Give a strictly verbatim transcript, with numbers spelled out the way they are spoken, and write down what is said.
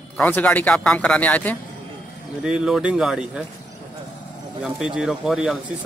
कौन सी गाड़ी का आप काम कराने आए थे? मेरी लोडिंग गाड़ी है M P zero four L C.